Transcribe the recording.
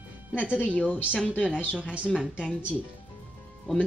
那这个油相对来说还是蛮干净。我们。